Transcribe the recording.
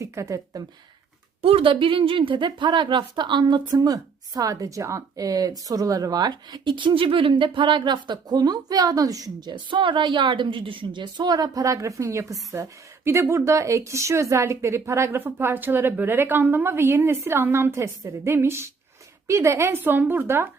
dikkat ettim. Burada birinci ünitede paragrafta anlatımı sadece soruları var. İkinci bölümde paragrafta konu ve ana düşünce. Sonra yardımcı düşünce. Sonra paragrafın yapısı. Bir de burada kişi özellikleri, paragrafı parçalara bölerek anlama ve yeni nesil anlam testleri demiş. Bir de en son burada.